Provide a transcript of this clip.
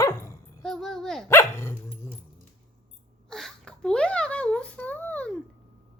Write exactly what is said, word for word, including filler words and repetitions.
왜, 왜, 왜? 아, 그 뭐야, 옷은.